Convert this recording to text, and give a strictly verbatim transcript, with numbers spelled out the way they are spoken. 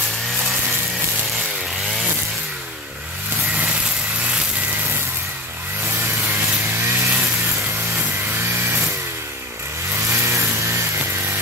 (no speech)